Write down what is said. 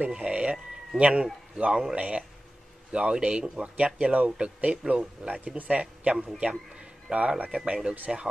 Liên hệ nhanh gọn lẹ, gọi điện hoặc chat Zalo trực tiếp luôn là chính xác 100%. Đó là các bạn được sẽ.